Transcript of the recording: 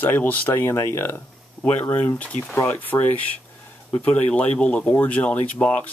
Able to stay in a wet room to keep the product fresh. We put a label of origin on each box.